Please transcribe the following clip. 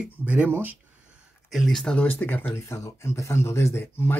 Veremos el listado este que he realizado, empezando desde